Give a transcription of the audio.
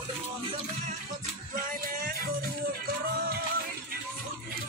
ดอกสะแบงพอถึงปลายแล้งก็ร่วงก็โรย